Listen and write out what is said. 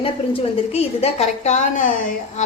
எண்ணெய் பிரிஞ்சு வந்திருக்கு. இதுதான் கரெக்டான.